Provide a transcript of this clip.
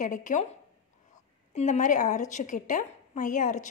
கிடைக்கும். இந்த மாதிரி அரைச்சிக்கிட்டு மைய அரைச்சி.